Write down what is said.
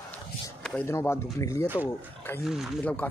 कई दिनों बाद धूप निकली है तो कहीं मतलब।